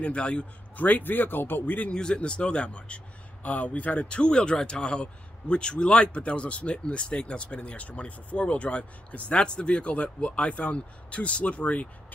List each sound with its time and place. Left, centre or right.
0.0 s a man's voice: left
0.7 s speech: left
1.9 s a man's voice: left
3.4 s speech: left
4.0 s a man's voice: left